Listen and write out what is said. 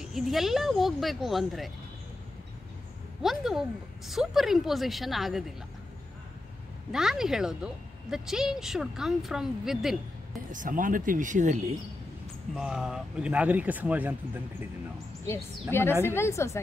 ಇದೆಲ್ಲ ಹೋಗಬೇಕು ಅಂದರೆ ಒಂದು ಸೂಪರ್ ಇಂಪೋಸಿಷನ್ ಆಗೋದಿಲ್ಲ. ನಾನು ಹೇಳೋದು, the change should come from within. ಸಮಾನತೆ ವಿಷಯದಲ್ಲಿ ಈಗ ನಾಗರಿಕ ಸಮಾಜ ಅಂತ ಅಂದ್ಕೊಂಡಿದ್ದೀವಿ ನಾವು. Yes, civil society.